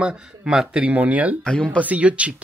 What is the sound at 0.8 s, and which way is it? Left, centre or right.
Speech, right.